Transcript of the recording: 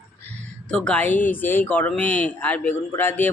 তো গাইস, এই গরমে আর বেগুন পোড়া দিয়ে।